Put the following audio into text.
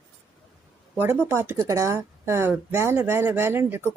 உடம்ப பார்த்துக்கடா, வேலை வேலை வேலைன்னு இருக்க.